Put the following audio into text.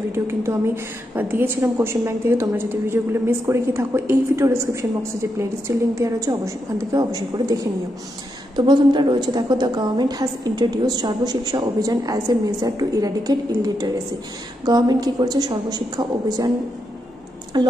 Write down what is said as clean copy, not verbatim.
Video কিন্তু আমি দিয়েছিলাম কোশ্চেন ব্যাংক থেকে। তোমরা যদি ভিডিওগুলো মিস করে গিয়ে থাকো, এই ভিডিও ডিসক্রিপশন বক্সে যে প্লেলিস্টের লিঙ্ক দেওয়া রয়েছে, অবশ্যই ওখান থেকে অবশ্যই করে দেখে নিও। তো প্রথমটা রয়েছে দেখো, the government has introduced Sarva Shiksha Abhiyan as a measure to eradicate illiteracy. Government কী করেছে? সর্বশিক্ষা অভিযান।